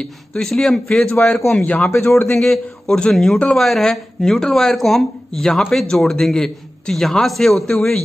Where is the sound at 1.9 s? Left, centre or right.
Left.